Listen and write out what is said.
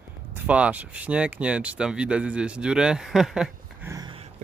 Twarz w śnieg, nie wiem, czy tam widać gdzieś dziurę.